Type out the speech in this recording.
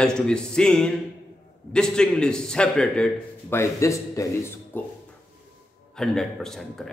Has to be seen distinctly separated by this telescope. 100% correct.